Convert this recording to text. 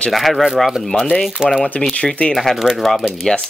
I had Red Robin Monday when I went to meet Shruti, and I had Red Robin yesterday.